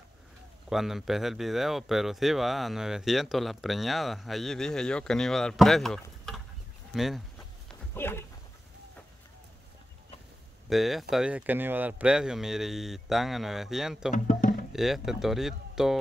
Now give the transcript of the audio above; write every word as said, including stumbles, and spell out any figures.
Cuando empecé el video, pero sí va a novecientos la preñada. Allí dije yo que no iba a dar precio. Miren. De esta dije que no iba a dar precio, mire, y están a novecientos. Y este torito.